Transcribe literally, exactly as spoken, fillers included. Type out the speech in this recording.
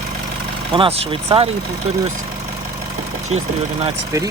У нас в Швейцарії, повторюсь, чистий одинадцятий рік.